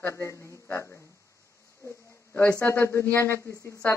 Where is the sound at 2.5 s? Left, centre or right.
Left.